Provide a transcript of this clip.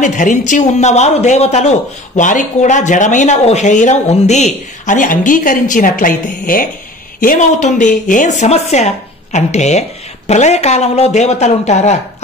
ధరించి ఉన్నవారు దేవతలు, వారికి కూడా జడమైన ఓ శరీరం ఉంది అని అంగీకరించినట్లయితే ఏమవుతుంది? ఏం సమస్య అంటే, ప్రళయకాలంలో దేవతలు ఉంటారా?